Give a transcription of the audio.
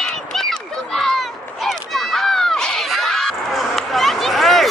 Hey!